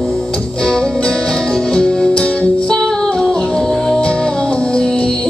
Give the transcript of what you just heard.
Follow me.